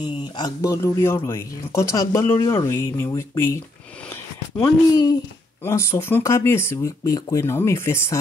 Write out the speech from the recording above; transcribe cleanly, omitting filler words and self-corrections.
A gbọ́ lórí ọ̀rọ̀ yìí? Nǹkan tá a gbọ́ lórí ọ̀rọ̀ yìí ni wípé wọ́n ní wọ́n sọ fún kábíyèsí wípé Queen Naomi fẹ́ sá.